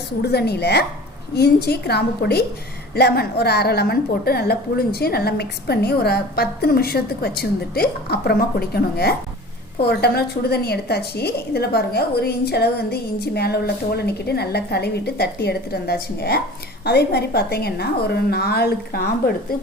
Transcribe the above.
சுடுதண்ணியில் இஞ்சி, கிராம்பு பொடி, லெமன் ஒரு அரை லெமன் போட்டு நல்லா புழிஞ்சு நல்லா மிக்ஸ் பண்ணி ஒரு 10 நிமிஷத்துக்கு வச்சுருந்துட்டு அப்புறமா குடிக்கணுங்க. இப்போ ஒரு டம்ளர் சுடுதண்ணி எடுத்தாச்சு. இதில் பாருங்கள், ஒரு இன்ச் அளவு வந்து இஞ்சி மேலே உள்ள தோலை நீக்கிட்டு நல்லா கழுவிட்டு தட்டி எடுத்துகிட்டு வந்தாச்சுங்க. அதே மாதிரி பார்த்தீங்கன்னா ஒரு 4 கிராம்பு எடுத்து